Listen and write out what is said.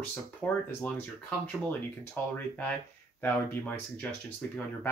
Support, as long as you're comfortable and you can tolerate that, that would be my suggestion, sleeping on your back.